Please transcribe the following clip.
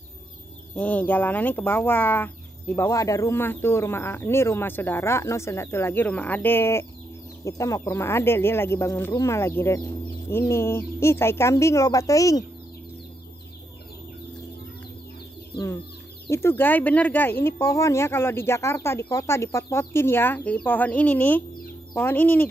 Nih jalanannya ke bawah. Di bawah ada rumah tuh, rumah ini rumah saudara, no satu lagi rumah adek. Kita mau ke rumah adek, dia lagi bangun rumah lagi ini. Ih, tai kambing loba teuing. Itu guys, bener guys, ini pohon ya kalau di Jakarta, di kota dipot-potin ya. Jadi pohon ini nih. Pohon ini nih.